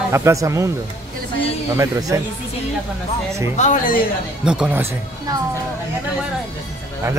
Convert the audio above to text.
A Plaza Mundo. Sí. A Metro Centro. Sí quiero ir a conocer. Sí. Vamos, le digo. ¿No conoce? No. Ya me muero. Anda.